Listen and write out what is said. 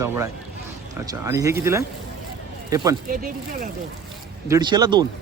जवळ आहे. अच्छा, आणि हे कितीला आहे? हे पण 150ला दोन.